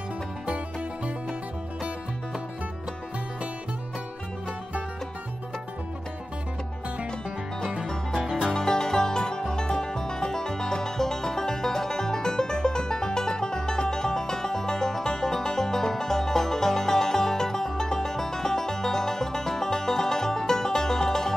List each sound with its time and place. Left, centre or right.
7.8 s music: centre
8.2 s music: centre
8.5 s music: centre